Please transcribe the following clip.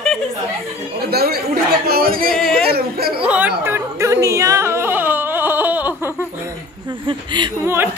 मोर टुनटुनिया हो, मोर।